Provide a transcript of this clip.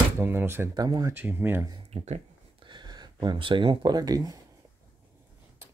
Donde nos sentamos a chismear, ¿ok? Bueno, seguimos por aquí.